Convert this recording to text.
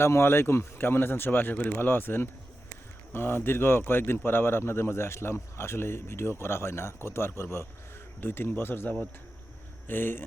আসসালামু আলাইকুম, কেমন আছেন সবাই? আশা করি ভালো আছেন। দীর্ঘ কয়েকদিন পর আবার আপনাদের মাঝে আসলাম। আসলে ভিডিও করা হয় না, কত আর করব, 2-3 বছর যাবৎ এই।